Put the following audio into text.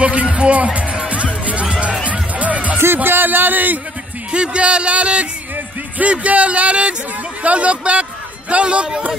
Looking for. Keep going, Lenny. Keep going, Lennox. Keep going, Lennox. Don't look back. Don't look.